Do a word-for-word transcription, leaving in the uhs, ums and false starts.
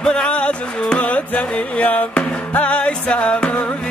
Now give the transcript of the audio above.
من عاجز وتنيام ئای سامم.